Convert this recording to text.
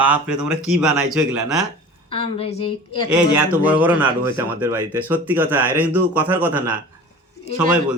বাপরে, তোমরা কি বানাইছো এগুলা না? আমরা এই যে এই যে এত বড় বড় নাড়ু হয়েছে আমাদের বাড়িতে, সত্যি কথা, এটা কিন্তু কথার কথা না, সবাই বল।